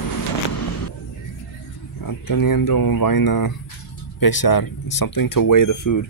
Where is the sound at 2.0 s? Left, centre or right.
Left.